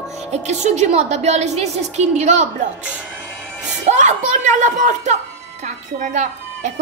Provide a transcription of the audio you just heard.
È che su Gmod abbiamo le stesse skin di Roblox. Oh, Bonnie alla porta! Cacchio, raga. È